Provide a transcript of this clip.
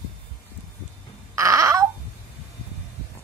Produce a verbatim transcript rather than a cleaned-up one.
Ow!